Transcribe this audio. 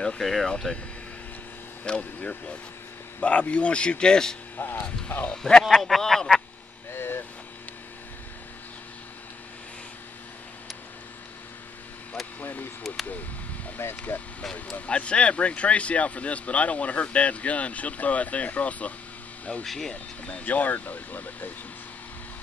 Okay, here, I'll take them. Hell with these earplugs. Bob, you want to shoot this? Oh. Come on, Bob. Yeah. Like Clint Eastwood said, a man's got to know his limits. I'd say I'd bring Tracy out for this, but I don't want to hurt Dad's gun. She'll throw that thing across the No shit. A man's yard. got to know his limitations.